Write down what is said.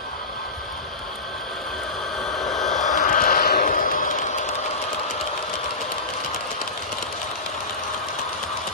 (no speech)